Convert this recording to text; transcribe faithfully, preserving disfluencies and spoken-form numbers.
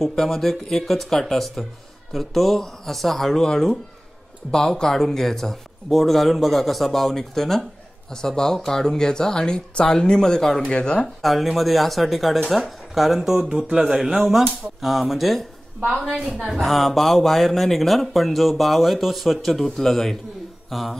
कुप्यामध्ये एकच काटा असतं, तर तो असा हळूहळू बाव काढून घ्यायचा. बोट घालून बघा कसा बाव निघतोय ना, असा बाव काढून घ्यायचा आणि चालणीमध्ये काढून घ्यायचा. चालणीमध्ये यासाठी काढायचा कारण तो धुतला जाईल ना उमा. हा म्हणजे बाव नाही निघणार. हा बाव बाहेर नाही निघणार, पण जो बाव आहे तो स्वच्छ धुतला जाईल. हा.